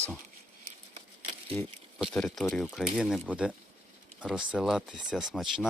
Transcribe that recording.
І по території України буде розсилатися смачна.